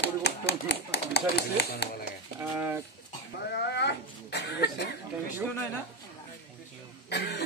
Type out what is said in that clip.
পৰিৱৰ্তন বিচাৰিছে। ঠিক আছে, thank you.